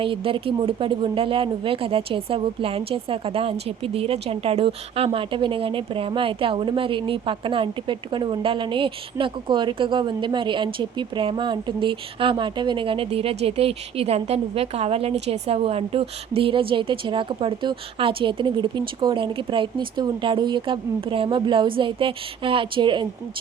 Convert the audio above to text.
ఇద్దరికి ముడిపడి ఉండేలా నువ్వే కదా చేసావు, ప్లాన్ చేసావు కదా అని చెప్పి ధీరజ్ అంటాడు. ఆ మాట వినగానే ప్రేమ అయితే అవును మరి, నీ పక్కన అంటి పెట్టుకొని ఉండాలని నాకు కోరికగా ఉంది మరి అని చెప్పి ప్రేమ అంటుంది. ఆ మాట వినగానే ధీరజ్ అయితే ఇదంతా నువ్వే కావాలని చేసావు అంటూ ధీరజ్ అయితే చిరాకు పడుతూ ఆ చేతిని విడిపించుకోవడానికి ప్రయత్నిస్తూ ఉంటాడు. ఇక ప్రేమ బ్లౌజ్ అయితే.